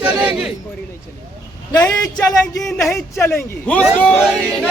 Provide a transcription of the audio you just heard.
नहीं चलेंगी, नहीं चलेंगी.